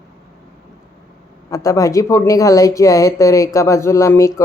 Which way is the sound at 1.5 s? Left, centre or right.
Centre.